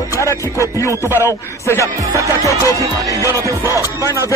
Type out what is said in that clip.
O cara que copia o tubarão, seja, saca que eu vou rimando e eu não tenho dó. Vai na.